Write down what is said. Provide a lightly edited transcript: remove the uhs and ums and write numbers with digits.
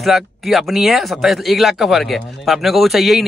लाख की अपनी है, 27 1 लाख का फर्क है, पर अपने को वो चाहिए ही नहीं।